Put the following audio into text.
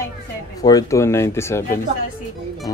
4297.